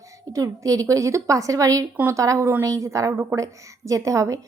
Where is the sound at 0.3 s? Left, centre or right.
Right.